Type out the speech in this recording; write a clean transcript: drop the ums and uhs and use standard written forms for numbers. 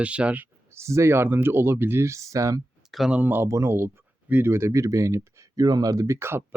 Arkadaşlar, size yardımcı olabilirsem kanalıma abone olup videoda bir beğenip yorumlarda bir kalp.